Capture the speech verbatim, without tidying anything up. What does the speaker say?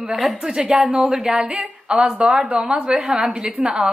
Ve hadi Tuğçe gel ne olur geldi. Alaz doğar doğmaz böyle hemen biletini aldı.